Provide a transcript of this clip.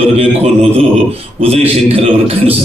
ಬರಬೇಕು ಅನ್ನೋದು ಉದಯ್ ಶಂಕರ್ ಅವರ ಕನಸು.